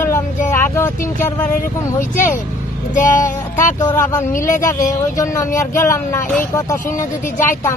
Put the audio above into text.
বললাম যে আগেও 3-4 বার এরকম হয়েছে যে থাক ওরা আবার মিলে যাবে, ওই জন্য আমি আর গেলাম না। এই কথা শুনে যদি যাইতাম।